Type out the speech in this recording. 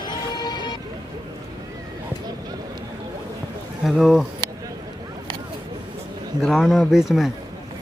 Hello, ground में बीच में।